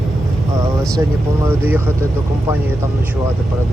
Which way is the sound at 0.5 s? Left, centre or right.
Centre.